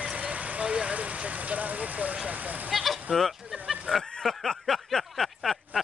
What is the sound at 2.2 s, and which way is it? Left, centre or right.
Speech, right.